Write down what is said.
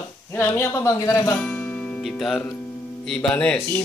Ini namanya apa bang gitarnya bang? Gitar Ibanez.